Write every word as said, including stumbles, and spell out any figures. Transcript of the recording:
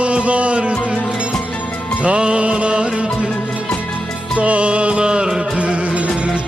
Dağlardır, dağlardır, dağlardır.